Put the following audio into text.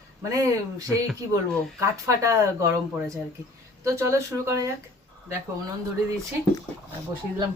মানে সেই কি বলবো, কাঠফাটা গরম পড়েছে আর কি। তো চলো শুরু করা যাক। দেখো উনুন ধরিয়ে দিয়েছি, বসিয়ে দিলাম।